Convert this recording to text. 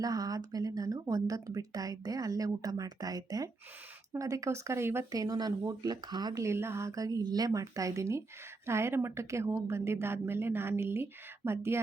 ಆದಮೇಲೆ ನಾನು ಒಂದೊತ್ತು ಬಿಡ್ತಾಯಿದ್ದೆ, ಅಲ್ಲೇ ಊಟ ಮಾಡ್ತಾಯಿದ್ದೆ. ಅದಕ್ಕೋಸ್ಕರ ಇವತ್ತೇನೋ ನಾನು ಹೋಗ್ಲಿಕ್ಕೆ ಆಗಲಿಲ್ಲ, ಹಾಗಾಗಿ ಇಲ್ಲೇ ಮಾಡ್ತಾಯಿದ್ದೀನಿ. ರಾಯರ ಮಠಕ್ಕೆ ಹೋಗಿ ಬಂದಿದ್ದಾದಮೇಲೆ ನಾನಿಲ್ಲಿ ಮಧ್ಯಾಹ್ನ.